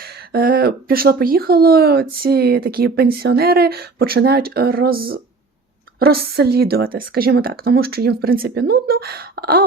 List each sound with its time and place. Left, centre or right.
0.3 s speech: right